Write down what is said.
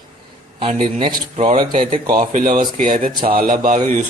And ఈ next product అయితే coffee lovers కి అయితే చాలా బాగా యూస్.